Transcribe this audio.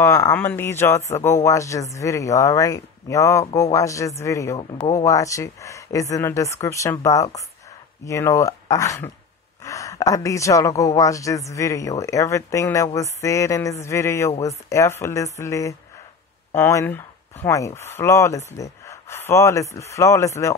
I'm gonna need y'all to go watch this video, all right? Y'all go watch this video. Go watch it. It's in the description box. You know, I need y'all to go watch this video. Everything that was said in this video was effortlessly on point, flawlessly, flawlessly, flawlessly.